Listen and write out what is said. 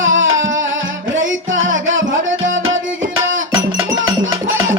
ರೈತಾಗ ಬಡದ ದಿಗಿಲ.